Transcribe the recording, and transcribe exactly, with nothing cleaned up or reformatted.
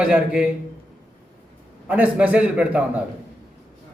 బజార్కి అనేసి మెసేజ్లు పెడతా ఉన్నారు.